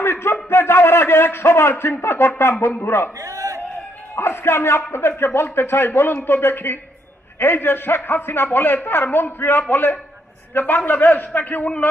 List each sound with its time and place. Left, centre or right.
0.0 s a man's voice: left
4.2 s a man's voice: left